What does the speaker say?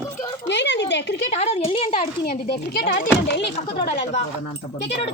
ಏನಂದಿದ್ದೆ? Cricket ಆಡೋದು ಎಲ್ಲಿ ಅಂತ ಆಡ್ತೀನಿ ಅಂದಿದ್ದೆ. ಕ್ರಿಕೆಟ್ ಆಡ್ತೀನಿ ಅಂದ್ರೆ ಎಲ್ಲಿ? ಪಕ್ಕದ ರೋಡಲ್ಲ ಅಲ್ವಾ? ಕ್ರಿಕೆಟ್.